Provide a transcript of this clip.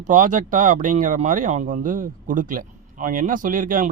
ப்ராஜெக்டாக அப்படிங்கிற மாதிரி அவங்க வந்து கொடுக்கல. அவங்க என்ன சொல்லியிருக்காங்க?